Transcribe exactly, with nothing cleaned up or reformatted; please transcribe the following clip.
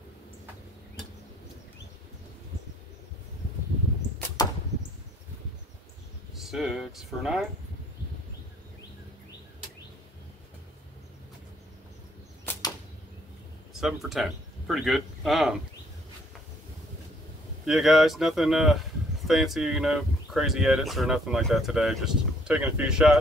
Six for nine. Seven for ten. Pretty good. Um, yeah, guys, nothing uh, fancy, you know, crazy edits or nothing like that today. Just taking a few shots.